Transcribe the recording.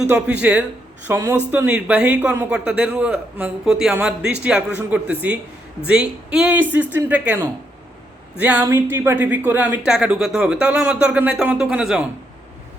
অফিসের সমস্ত নির্বাহী কর্মকর্তাদের প্রতি আমার দৃষ্টি আকর্ষণ করতেছি যে এই সিস্টেমটা কেন, যে আমি টিপাটিপি করে আমি টাকা ঢুকাতে হবে, তাহলে আমার দরকার নাই তো আমার দোকানে যাওয়ান।